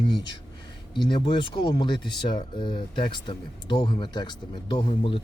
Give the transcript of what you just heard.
Ніч. І не обов'язково молитися текстами, довгими текстами, довгими молитвами.